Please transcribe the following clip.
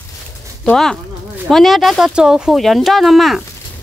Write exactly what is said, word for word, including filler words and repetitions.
Tua, mà nè đã có做户人招了嘛。